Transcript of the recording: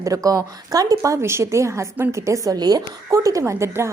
இருந்திருக்கும். கண்டிப்பாக விஷயத்தையும் ஹஸ்பண்ட் கிட்டே சொல்லி கூட்டிகிட்டு வந்துடுறா.